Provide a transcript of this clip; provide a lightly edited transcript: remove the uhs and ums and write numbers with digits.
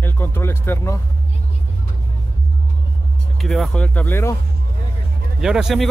El control externo aquí debajo del tablero. Y ahora sí, amigos.